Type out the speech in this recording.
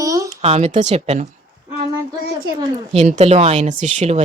ఆమెతో చెప్పెను. ఆమెతో చెప్పెను. ఇంతలో ఆయన శిష్యులు.